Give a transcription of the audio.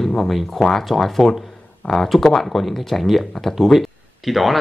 Mà mình khóa cho iPhone. Chúc các bạn có những cái trải nghiệm thật thú vị. Thì đó là.